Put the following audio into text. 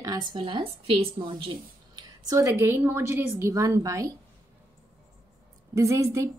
As well as phase margin. So the gain margin is given by, this is the